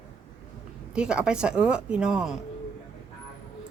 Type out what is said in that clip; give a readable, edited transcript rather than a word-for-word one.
ที่ก็เอาไปสะเอะพี่น้อง